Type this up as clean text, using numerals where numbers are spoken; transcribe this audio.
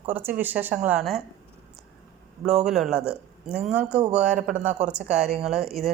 കുറച്ച് വിശേഷങ്ങളാണ് ബ്ലോഗിലുള്ളത്. നിങ്ങൾക്ക് ഉപകാരപ്പെടുന്ന കുറച്ച് കാര്യങ്ങൾ ഇതിൽ.